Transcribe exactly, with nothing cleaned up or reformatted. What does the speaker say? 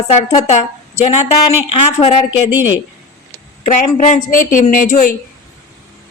પસાર થતા જણાતા અને આ ફરાર કેદીને ક્રાઇમ બ્રાન્ચની ટીમને જોઈ.